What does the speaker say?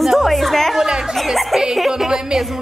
Os dois, né? Mulher de respeito, não é mesmo?